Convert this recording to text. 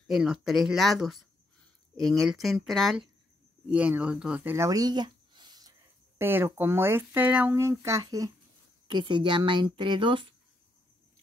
En los tres lados, en el central y en los dos de la orilla. Pero como este era un encaje que se llama entre dos,